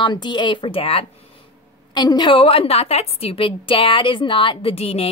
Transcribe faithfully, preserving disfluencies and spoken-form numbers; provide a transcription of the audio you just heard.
Um, D A for dad. And no, I'm not that stupid. Dad is not the D name.